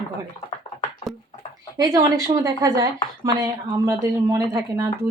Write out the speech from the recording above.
ঘরে। এই যে অনেক সময় দেখা যায় মানে আমাদের মনে থাকে না।